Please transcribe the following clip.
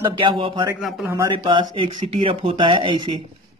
मतलब क्या हुआ, फॉर एग्जांपल हमारे पास एक स्टीरअप होता है ऐसे।